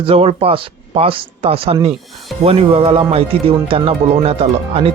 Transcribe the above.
जवळपास 5 तासांनी वन विभागाला माहिती देऊन त्यांना बोलवण्यात आलं आणि.